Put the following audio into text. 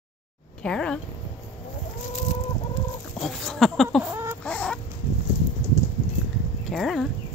Kara. Kara.